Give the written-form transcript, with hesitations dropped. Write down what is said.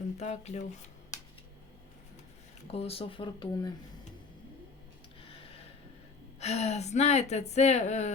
Пентаклів, колесо фортуни. Знаєте, це.